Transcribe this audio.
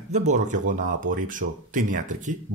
Δεν μπορώ κι εγώ να απορρίψω την ιατρική.